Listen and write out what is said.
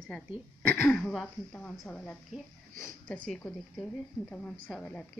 से आती है, वो आप इन तमाम सवालात की तस्वीर को देखते हुए इन तमाम सवालात के।